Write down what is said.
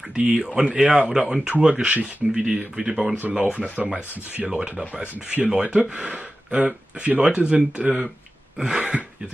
Die On-Air- oder On-Tour-Geschichten, wie die bei uns so laufen, dass da meistens vier Leute dabei sind. Vier Leute. Vier Leute sind, ihr